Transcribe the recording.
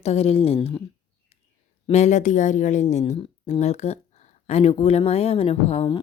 പ്രവർത്തകരിൽ നിന്നും മേലധികാരികളിൽ നിന്നും നിങ്ങൾക്ക് അനുകൂലമായ മനോഭാവം.